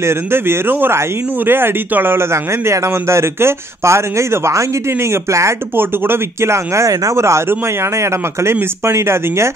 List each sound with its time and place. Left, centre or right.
0.0 s speech: right
2.3 s speech: right
5.8 s speech: right